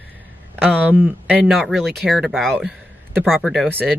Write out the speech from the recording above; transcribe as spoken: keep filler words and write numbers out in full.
um, and not really cared about the proper dosage.